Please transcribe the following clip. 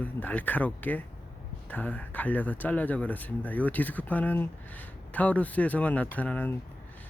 날카롭게 다 갈려서 잘라져 버렸습니다. 이 디스크판은 타우루스에서만 나타나는